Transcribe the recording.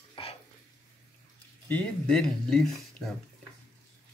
Que delícia!